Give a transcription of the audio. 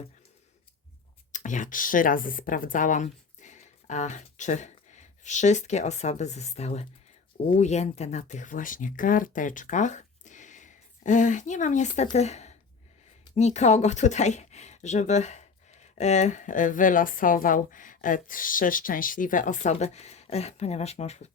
Ja trzy razy sprawdzałam, a czy wszystkie osoby zostały ujęte na tych właśnie karteczkach. Nie mam niestety nikogo tutaj, żeby wylosował trzy szczęśliwe osoby, ponieważ mąż